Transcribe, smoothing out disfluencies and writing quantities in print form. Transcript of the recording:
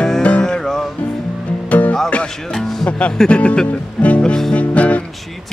Of eyelashes. And she.